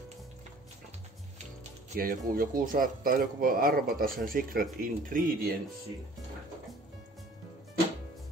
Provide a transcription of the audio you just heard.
Ja joku saattaa joku arvata sen secret ingredientsin.